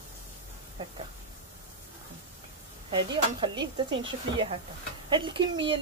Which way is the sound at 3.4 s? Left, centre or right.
Centre.